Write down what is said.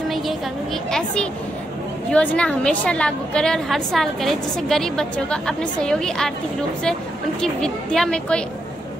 मैं ये कहूँगी ऐसी योजना हमेशा लागू करे और हर साल करे, जिससे गरीब बच्चों को अपने सहयोगी आर्थिक रूप से उनकी विद्या में कोई।